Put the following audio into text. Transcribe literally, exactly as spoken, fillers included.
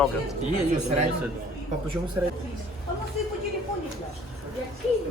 Є, є середній. А по чому середній? А ми по телефоні.